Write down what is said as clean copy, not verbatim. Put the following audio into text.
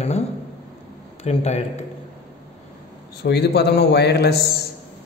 Print ஆகிருக்கு. So இது பார்த்தோம்னா ஒயர்லெஸ்.